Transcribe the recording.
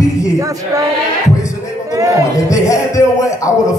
Be here. That's right. Praise the name of the Lord. If they had their way, I would have